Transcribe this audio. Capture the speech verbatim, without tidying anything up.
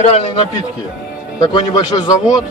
Минеральные напитки. Такой небольшой завод.